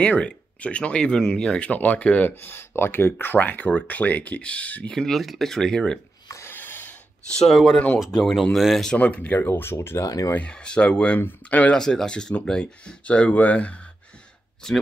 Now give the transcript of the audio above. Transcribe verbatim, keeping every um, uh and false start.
Hear it. So it's not even, you know, it's not like a like a crack or a click. It's, you can literally hear it. So I don't know what's going on there. So I'm hoping to get it all sorted out anyway. So um, anyway, that's it. That's just an update. So uh, it's an